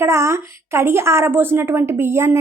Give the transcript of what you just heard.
ఇక్కడ కడిగి ఆరబోసినటువంటి బియ్యాన్ని.